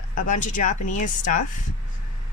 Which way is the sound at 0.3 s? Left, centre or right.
Left.